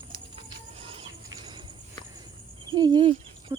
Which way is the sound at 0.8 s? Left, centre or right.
Right.